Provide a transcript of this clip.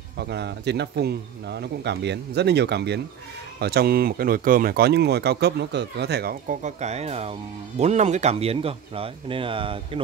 Hoặc là trên nắp vung nó cũng cảm biến, rất là nhiều cảm biến ở trong một cái nồi cơm này. Có những nồi cao cấp nó có thể có cái là 4-5 cái cảm biến cơ. Đấy, nên là cái nồi.